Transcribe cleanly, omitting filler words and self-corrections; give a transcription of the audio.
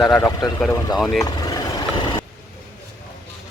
जरा डॉक्टरकडे पण जाऊन येईल.